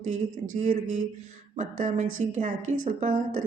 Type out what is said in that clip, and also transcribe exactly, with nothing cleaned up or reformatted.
ಜೀರಿಗೆ ಮತ್ತು ಮೆಣ್ಸಿನ್ಕಾಯಿ ಹಾಕಿ ಸ್ವಲ್ಪ.